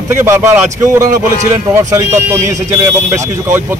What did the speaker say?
থেকে বারবার আজকেও ওনারা বলেছিলেন, প্রভাবশালী তত্ত্ব নিয়ে এসেছিলেন এবং বেশ কিছু কাগজপত্র।